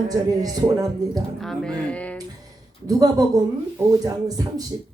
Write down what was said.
간절히 소원합니다. 아멘. 누가복음 5장.